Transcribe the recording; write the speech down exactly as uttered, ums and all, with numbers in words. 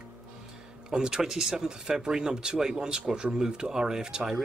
On the twenty-seventh of February, number two eighty-one Squadron moved to R A F Tyree.